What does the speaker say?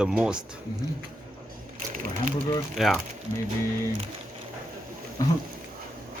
The most? For hamburger, maybe.